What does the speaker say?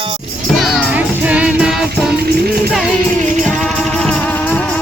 రక్షణ పొందయ్యా.